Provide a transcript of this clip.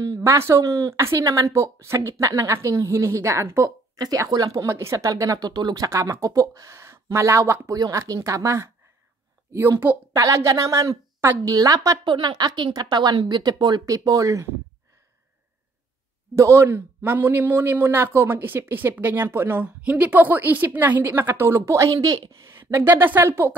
Basong asin naman po sa gitna ng aking hinihigaan po. Kasi ako lang po mag-isa talaga natutulog sa kama ko po. Malawak po yung aking kama. Yun po talaga naman paglapat po ng aking katawan, beautiful people. Doon, mamuni-muni muna ako, mag-isip-isip, ganyan po, no. Hindi po ako isip na hindi makatulog po. Ay, hindi. Nagdadasal po.